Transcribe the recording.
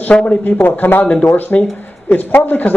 So many people have come out and endorsed me, it's partly because